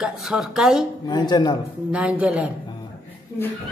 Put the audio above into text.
Sorkai. Nai channel. Nai channel.